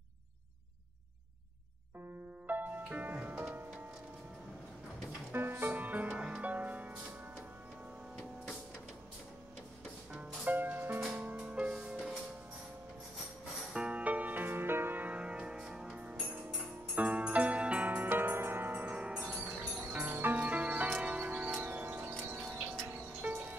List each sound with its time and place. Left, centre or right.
2.4 s music: right
5.3 s music: right
6.0 s music: centre
10.4 s music: right
11.1 s music: right
13.7 s music: right
22.4 s a sound: right
23.2 s music: right